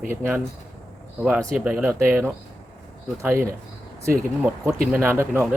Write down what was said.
ไปเฮ็ดงาน บ่ว่าอาชีพใดก็แล้วแต่เนาะ อยู่ไทยเนี่ย ซื่อกินไม่หมด คดกินไม่นานเด้อพี่น้องเด้อ